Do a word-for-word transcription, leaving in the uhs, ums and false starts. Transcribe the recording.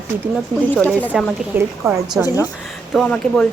দিদিনও কিন্তু চলে এসেছে আমাকে হেল্প করার জন্য। তো আমাকে বলছে।